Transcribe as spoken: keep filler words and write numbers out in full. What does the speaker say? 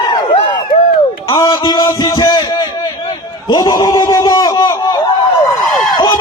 આ આદિવાસી છે. ઓ બો બો બો બો.